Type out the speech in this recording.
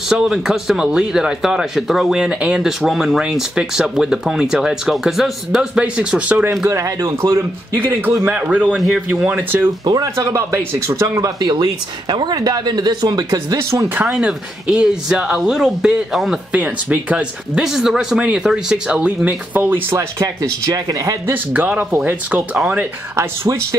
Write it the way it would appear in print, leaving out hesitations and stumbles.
Sullivan Custom Elite that I thought I should throw in, and this Roman Reigns fix-up with the ponytail head sculpt, because those basics were so damn good I had to include them. You could include Matt Riddle in here if you wanted to, but we're not talking about basics. We're talking about the Elites, and we're going to dive into this one because this one kind of is a little bit on the fence, because this is the WrestleMania 36 Elite Mick Foley slash Cactus Jack, and it had this god-awful head sculpt on it. I switched